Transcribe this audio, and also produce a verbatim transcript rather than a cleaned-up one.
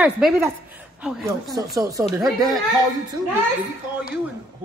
Maybe that's okay. Yo, so so so did her dad call you too? Did, did he call you and?